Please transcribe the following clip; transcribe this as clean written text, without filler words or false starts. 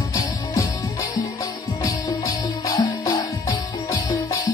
(no speech)